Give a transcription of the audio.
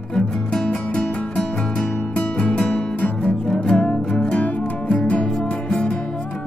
Je veux l'amour, la joie.